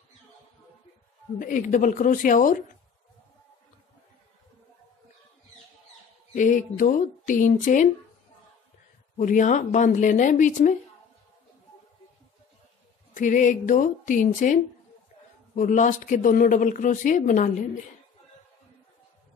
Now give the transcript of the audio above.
एक double crochet और 1 2 3 chain और यहाँ बांध लेना है बीच में, फिर 1 2 3 चेन और लास्ट के दोनों डबल क्रोशिया बना लेने।